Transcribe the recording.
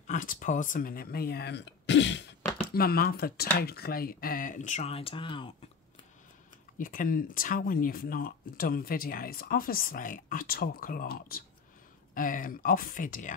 I had to pause a minute. My mouth had totally dried out. You can tell when you've not done videos. Obviously, I talk a lot off video.